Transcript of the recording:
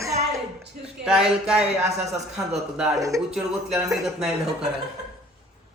Style काय, असा असाच खांदा होतो दाढ उचड गोतल्याला निघत नाही लवकर.